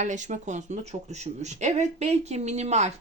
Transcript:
Yerleşme konusunda çok düşünmüş. Evet, belki minimal.